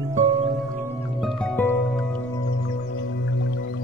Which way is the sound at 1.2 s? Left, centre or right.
Centre.